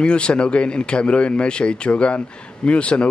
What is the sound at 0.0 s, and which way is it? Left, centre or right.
Speech, left.